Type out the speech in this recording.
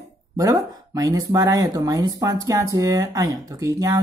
બરાબર? -12 અહીંયા, તો -5 ક્યાં છે? અહીંયા. તો કે ક્યાં?